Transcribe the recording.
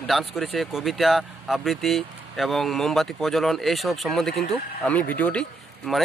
Dance করেছে, কবিতা আবৃত্তি এবং মোমবাতি প্রজ্বলন, এইসব সম্বন্ধে কিন্তু আমি ভিডিওটি মানে।